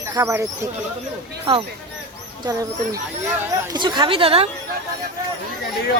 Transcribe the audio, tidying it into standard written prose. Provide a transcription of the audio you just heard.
খাবারের থেকে। ও জলের বোতল। কিছু খাবি দাদা?